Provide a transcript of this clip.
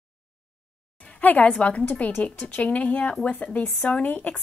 Hey guys, welcome to BTech. Gina here with the Sony